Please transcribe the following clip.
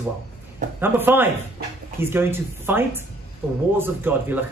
Well. Number 5, he's going to fight the wars of God.